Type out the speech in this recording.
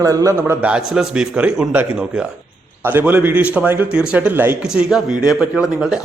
നിങ്ങളെല്ലാം നമ്മുടെ bachelors beef കറി ഉണ്ടാക്കി നോക്കുക. അതേപോലെ വീഡിയോ ഇഷ്ടമായെങ്കിൽ തീർച്ചയായിട്ടും ലൈക്ക് ചെയ്യുക. വീഡിയോയെ പറ്റിയുള്ള നിങ്ങളുടെ